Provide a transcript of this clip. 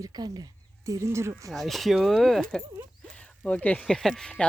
இருக்காங்க, தெரிஞ்சிரும். ஐயோ, ஓகே.